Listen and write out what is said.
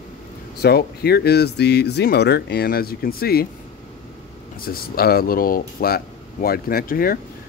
So here is the Z-motor, and as you can see, it's this little flat wide connector here.